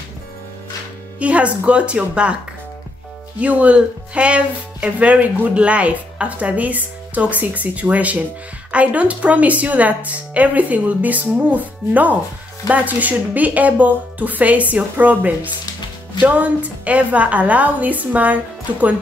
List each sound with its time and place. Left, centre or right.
1.2 s a woman's voice: right
3.3 s a woman's voice: right